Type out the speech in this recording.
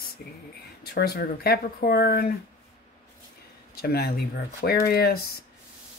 See. Taurus, Virgo, Capricorn, Gemini, Libra, Aquarius.